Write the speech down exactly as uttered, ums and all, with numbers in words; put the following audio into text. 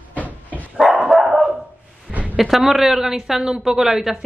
Estamos reorganizando un poco la habitación.